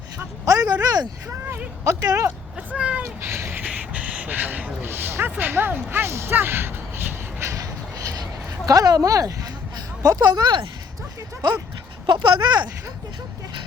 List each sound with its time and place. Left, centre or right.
0.4 s speech: right
1.8 s speech: right
2.6 s speech: centre
3.2 s speech: right
3.6 s speech: right
7.5 s a sound: right
9.0 s speech: right
12.1 s speech: right